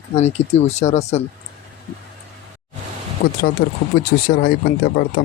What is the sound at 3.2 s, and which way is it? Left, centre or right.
Speech, left.